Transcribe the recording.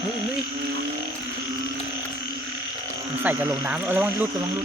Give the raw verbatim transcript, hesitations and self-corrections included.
นี่นี่ ใส่จะลงน้ำแล้วระวังหลุดระวังหลุด